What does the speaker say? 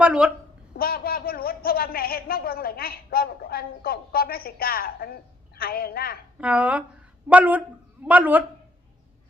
บ่หลุด บ่หลุดเพราะว่าแม่เฮ็ดมาเบิ่งเลยไงก็อันก็แม่สิกล้าอันให้นะ เออบ่หลุดบ่หลุด